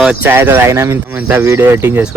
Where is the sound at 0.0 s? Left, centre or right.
Centre.